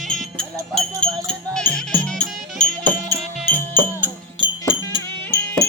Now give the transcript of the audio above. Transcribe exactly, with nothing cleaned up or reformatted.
நல்ல பாட்டு பாடி பாடி.